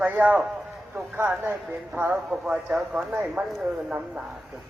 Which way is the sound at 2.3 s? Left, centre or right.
Centre.